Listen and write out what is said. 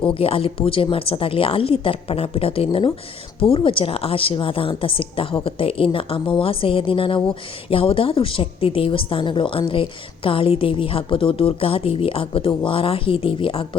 ಹೋಗಿ ಅಲ್ಲಿ ಪೂಜೆ ಮಾಡಿಸೋದಾಗಲಿ, ಅಲ್ಲಿ ತರ್ಪಣ ಬಿಡೋದ್ರಿಂದನೂ ಪೂರ್ವಜರ ಆಶೀರ್ವಾದ ಅಂತ ಸಿಗ್ತಾ ಹೋಗುತ್ತೆ. ಇನ್ನು ಅಮಾವಾಸ್ಯೆಯ ದಿನ ನಾವು ಯಾವುದಾದ್ರೂ ಶಕ್ತಿ ದೇವಸ್ಥಾನಗಳು ಅಂದರೆ ಕಾಳಿದೇವಿ ಆಗ್ಬೋದು, ದುರ್ಗಾದೇವಿ ಆಗ್ಬೋದು, ವಾರಾಹಿ ದೇವಿ ಆಗ್ಬೋದು.